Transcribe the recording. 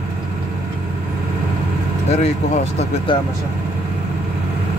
Eri kohdasta vetämässä.